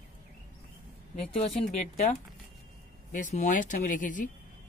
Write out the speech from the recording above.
দেখতে পাচ্ছেন বেডটা বেশ ময়েস্ট আমি রেখেছি।